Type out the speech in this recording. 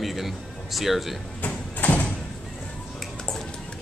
Mugen CRZ.